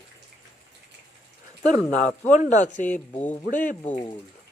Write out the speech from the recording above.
तर नातवंडाचे बोबडे बोल.